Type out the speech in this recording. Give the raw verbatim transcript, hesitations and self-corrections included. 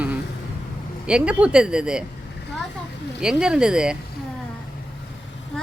எங்கே பூத்தது இது? எங்கே இருந்தது?